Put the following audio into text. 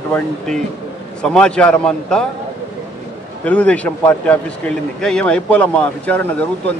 సమాచారం అంతా తెలుగుదేశం పార్టీ ఆఫీస్కి వెళ్ళింది. ఇంకా ఏం అయిపోలేమ్మా, విచారణ జరుగుతోంది.